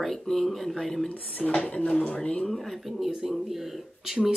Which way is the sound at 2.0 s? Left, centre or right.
Left.